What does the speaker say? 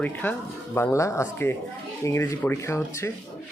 পরীক্ষা বাংলা, আজকে ইংরেজি পরীক্ষা হচ্ছে।